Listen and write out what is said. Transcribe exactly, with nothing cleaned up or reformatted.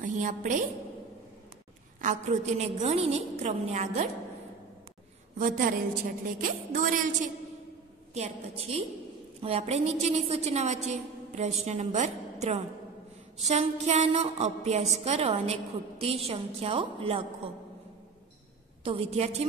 અહીં આપણે આકૃતિને ગણીને ક્રમને આગળ વધારેલ છે, એટલે કે દોરેલ છે. ત્યાર પછી હવે આપણે નીચેની સૂચના વાંચીએ. પ્રશ્ન નંબર ત્રણ, સંખ્યાનો અભ્યાસ કરો અને ખૂટતી સંખ્યાઓ લખો. તો વિદ્યાર્થી